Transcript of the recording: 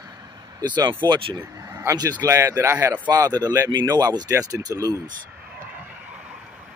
It's unfortunate. I'm just glad that I had a father to let me know I was destined to lose.